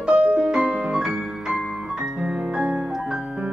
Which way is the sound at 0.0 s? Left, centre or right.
Centre.